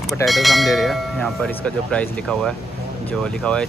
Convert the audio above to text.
Potatoes हम ले रहे हैं यहाँ पर, इसका जो प्राइस लिखा हुआ है, जो लिखा हुआ है।